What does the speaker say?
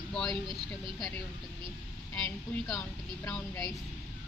Boiled vegetable curry ఉంటుంది and పుల్కా ఉంటుంది, brown rice.